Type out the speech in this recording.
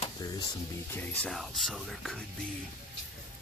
There is some bee case out, so there could be.